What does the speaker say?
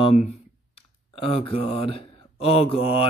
Oh god. Oh god.